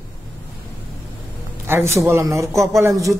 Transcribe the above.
আর কিছু বললাম না, ওর কপালে আমি জুতো।